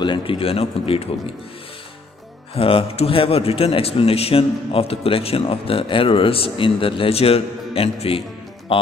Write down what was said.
Entry जो है ना वो complete होगी। To have a written explanation of the correction of the errors in the ledger entry.